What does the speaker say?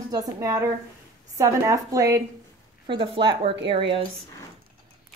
Doesn't matter. 7F blade for the flat work areas.